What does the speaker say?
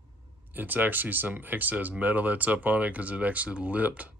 It's actually some excess metal that's up on it because it actually lipped.